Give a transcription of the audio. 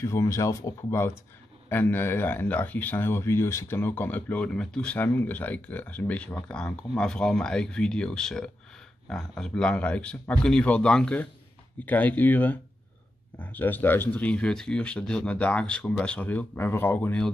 Voor mezelf opgebouwd. En ja, in de archief staan heel veel video's die ik dan ook kan uploaden met toestemming. Dus eigenlijk dat is een beetje wat ik er aankom. Maar vooral mijn eigen video's, ja, dat is het belangrijkste. Maar ik wil in ieder geval danken. Die kijkuren. Ja, 6043 uur, als je dat deelt naar dagen is gewoon best wel veel. Ik ben vooral gewoon heel